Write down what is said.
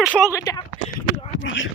We're falling down.